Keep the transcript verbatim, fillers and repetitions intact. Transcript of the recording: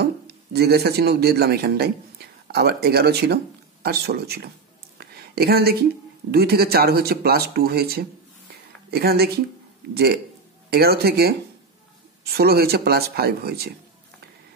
জিজ্ঞাসা চিহ্ন দিয়ে দিলাম এখানটায়। আবার এগারো ছিল আর ষোলো ছিল। এখানে দেখি দুই থেকে চার হয়েছে, প্লাস টু হয়েছে। এখানে দেখি যে এগারো থেকে ষোলো হয়েছে, প্লাস ফাইভ হয়েছে।